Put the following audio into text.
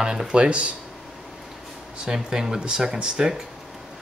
Into place. Same thing with the second stick.